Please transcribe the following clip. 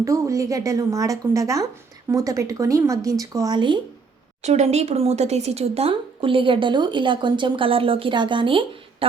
ఉల్లిగడ్డలు మాడకుండగా మూత పెట్టుకొని మగ్గించుకోవాలి. చూడండి, ఇప్పుడు మూత తీసి చూద్దాం. ఉల్లిగడ్డలు ఇలా కొంచెం కలర్లోకి రాగానే.